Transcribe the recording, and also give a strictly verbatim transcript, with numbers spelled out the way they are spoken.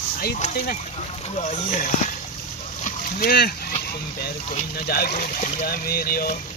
आई तो मैं। ले तुम पैर कोई न जागो भैया मेरे हो।